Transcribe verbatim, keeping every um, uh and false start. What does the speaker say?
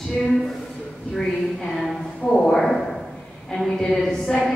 Two, three, and four. And we did it a second.